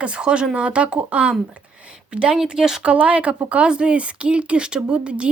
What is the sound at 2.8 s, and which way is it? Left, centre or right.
Speech, right.